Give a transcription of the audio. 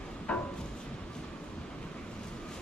(no speech)